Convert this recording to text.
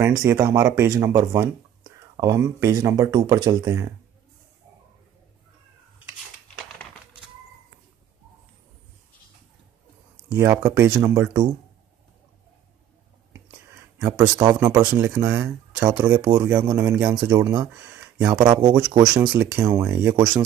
Friends, ये था हमारा पेज नंबर 1। अब हम पेज नंबर 2 पर चलते हैं। ये आपका पेज नंबर 2। यहाँ प्रस्तावना प्रश्न लिखना है, छात्रों के पूर्व ज्ञान को नवीन ज्ञान से जोड़ना। यहाँ पर आपको कुछ क्वेश्चंस लिखे हुए हैं, ये क्वेश्चंस।